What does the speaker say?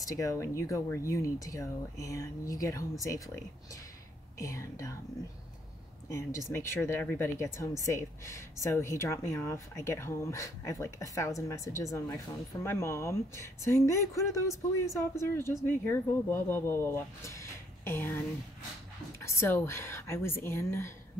To go, and you go where you need to go, and you get home safely. And just make sure that everybody gets home safe. So he dropped me off. I get home. I have like 1,000 messages on my phone from my mom saying, they acquitted those police officers, just be careful, blah, blah, blah, blah, blah. And so I was in